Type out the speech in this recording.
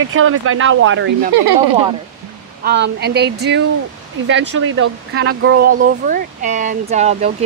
To kill them is by not watering them. They love water. And they do, eventually they'll kind of grow all over and they'll give